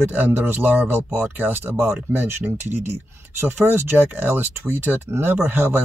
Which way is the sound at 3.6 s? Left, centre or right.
Right.